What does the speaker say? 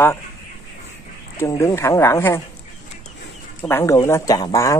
Chân đứng thẳng rẳng ha. Cái bản đồ nó chà bá.